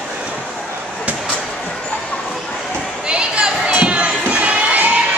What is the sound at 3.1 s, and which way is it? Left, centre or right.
Crowd, centre.